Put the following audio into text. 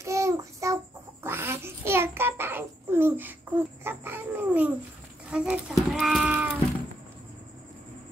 Kênh của rau củ quả. Bây giờ các bạn mình cùng các bạn mình có rất rõ.